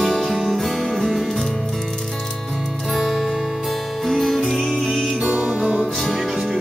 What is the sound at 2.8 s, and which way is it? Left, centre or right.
Music, centre.